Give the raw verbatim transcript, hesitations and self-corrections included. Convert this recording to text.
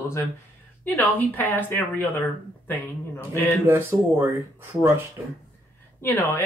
And, you know, he passed every other thing, you know. And that sword crushed him. You know,